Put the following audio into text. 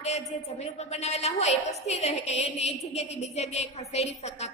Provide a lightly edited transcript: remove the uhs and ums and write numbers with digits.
જે જમીન ઉપર બનાવેલા હોય એ તો સ્થિર રહે કે એને એક જગ્યાએથી બીજી જગ્યાએ ખસેડી શકાતા.